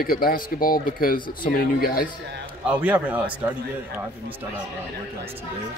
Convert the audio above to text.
Pick up basketball because so many new guys? We haven't started yet. I think we start our workouts today.